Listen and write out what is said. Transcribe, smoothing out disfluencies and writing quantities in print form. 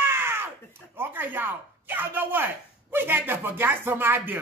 Okay, y'all. Y'all know what? We had to forget some identity.